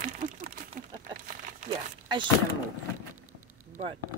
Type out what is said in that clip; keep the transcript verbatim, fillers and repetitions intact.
Yeah, I should have moved. But